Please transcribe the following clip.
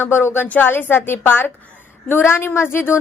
Number 39, Sati park, Noorani Masjid.